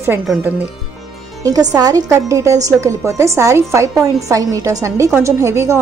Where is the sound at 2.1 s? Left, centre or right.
Right.